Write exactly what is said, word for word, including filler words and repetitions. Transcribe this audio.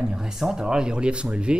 Récente. Alors là, les reliefs sont élevés.